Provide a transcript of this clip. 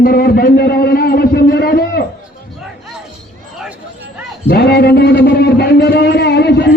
Number వారు బయలుదేరావాలన్నా ఆలస్యం చేయరాదు. రెండవ నెంబర్ వారు బయలుదేరావాలా, ఆలస్యం.